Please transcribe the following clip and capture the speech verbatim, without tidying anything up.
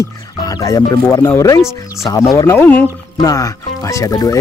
Ada ayam rainbow warna orange sama warna ungu. Nah, masih ada dua.